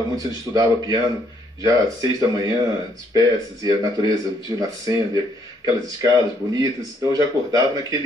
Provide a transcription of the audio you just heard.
Muito cedo, estudava piano, já às 6 da manhã, as peças e a natureza, o dia nascendo, e aquelas escadas bonitas. Então eu já acordava naquele.